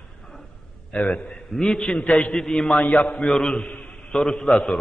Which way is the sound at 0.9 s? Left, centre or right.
Centre.